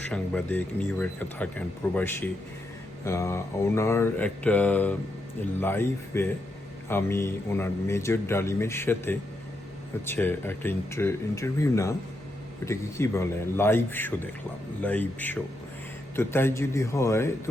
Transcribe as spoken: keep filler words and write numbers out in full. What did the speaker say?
সাংবাদিক, নিউ ইয়র্কে থাকেন, প্রবাসী। আহ, ওনার একটা লাইভে আমি ওনার মেজর ডালিমের সাথে হচ্ছে একটা ইন্টারভিউ না, ওটাকে কি বলে, লাইভ শো দেখলাম, লাইভ শো। তো তাই যদি হয় তো।